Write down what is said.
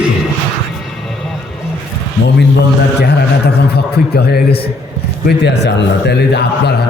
মমিন বন্দার চেহারাটা তখন ফকফিকা হয়ে গেছে, কইতে আছে আল্লাহ তাহলে যে আপনার হাতে।